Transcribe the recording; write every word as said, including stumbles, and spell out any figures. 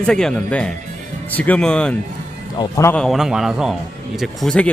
신세계였는데 지금은 어, 번화가가 워낙 많아서 이제 구세계.